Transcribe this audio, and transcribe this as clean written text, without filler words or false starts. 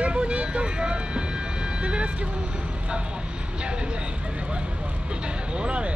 Qué bonito. De veras qué bonito. Órale.